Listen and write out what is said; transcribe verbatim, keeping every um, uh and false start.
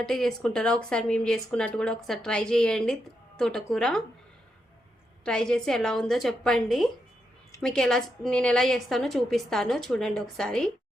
చేసుకుంటారా? ఒకసారి మేము చేసుకున్నట్టు కూడా ఒకసారి ట్రై చేయండి. తోటకూర ట్రై చేసి ఎలా ఉందో చెప్పండి. మీకు ఎలా నేను ఎలా చేస్తానో చూపిస్తాను, చూడండి ఒకసారి.